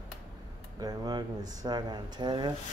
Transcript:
Goeiemorgen, Saga en Terre.